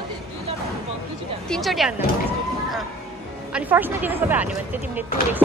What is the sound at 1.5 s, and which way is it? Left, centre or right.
Speech, centre.